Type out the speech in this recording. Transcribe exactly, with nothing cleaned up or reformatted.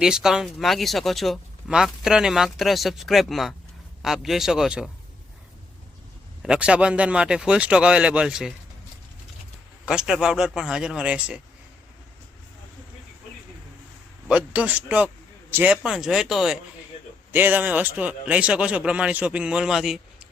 Discount માગી શકો છો માત્ર ને માત્ર સબસ્ક્રાઈબમાં. આપ જોઈ શકો છો, રક્ષાબંધન માટે ફૂલ સ્ટોક અવેલેબલ છે. કસ્ટર્ડ પાવડર પણ હાજરમાં રહેશે. બધો સ્ટોક જે પણ જોઈતો હોય તે તમે વસ્તુ લઈ શકો છો બ્રહ્માણી શોપિંગ મોલમાંથી.